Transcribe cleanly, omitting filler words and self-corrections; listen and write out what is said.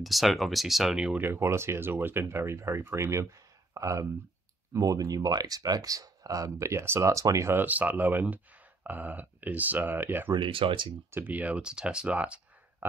So obviously Sony audio quality has always been very, very premium, more than you might expect. But yeah, so that 20 hertz, that low end, is yeah, really exciting to be able to test that.